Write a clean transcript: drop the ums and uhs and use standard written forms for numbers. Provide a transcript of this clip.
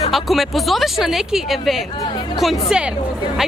Ako me pozoveš na neki event, koncert, aj.